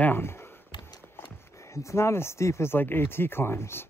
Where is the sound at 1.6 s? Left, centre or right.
Left.